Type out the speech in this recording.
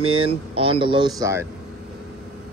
In on the low side.